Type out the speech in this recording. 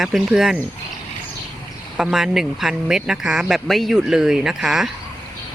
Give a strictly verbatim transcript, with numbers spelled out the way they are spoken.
เพื่อนๆ ประมาณ หนึ่งพัน เม็ดนะคะ แบบไม่หยุดเลยนะคะ